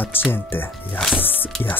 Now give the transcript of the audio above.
円って安